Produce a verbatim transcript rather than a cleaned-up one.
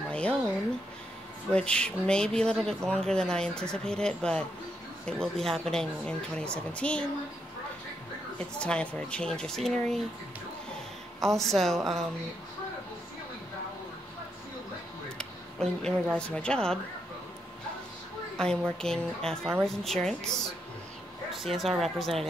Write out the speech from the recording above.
My own, which may be a little bit longer than I anticipated, but it will be happening in twenty seventeen. It's time for a change of scenery. Also, um, in, in regards to my job, I am working at Farmers Insurance, C S R representative.